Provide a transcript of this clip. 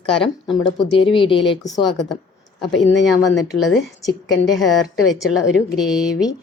നമസ്കാരം, നമ്മുടെ പുതിയൊരു വീഡിയോയിലേക്ക് സ്വാഗതം. അപ്പോൾ ഇന്ന് ഞാൻ വന്നിട്ടുള്ളത് ചിക്കന്റെ ഹേർട്ട് വെച്ചുള്ള ഒരു ഗ്രേവി.